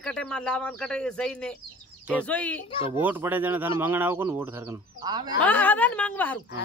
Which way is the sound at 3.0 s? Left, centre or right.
Centre.